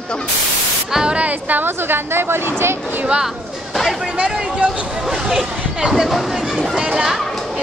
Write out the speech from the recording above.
Ahora estamos jugando el boliche y va. El primero es yo, el segundo es Gisela.